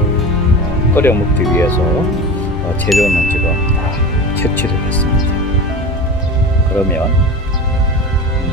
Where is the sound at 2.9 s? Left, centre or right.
Centre.